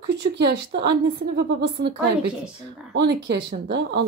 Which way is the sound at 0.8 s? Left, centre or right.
Right.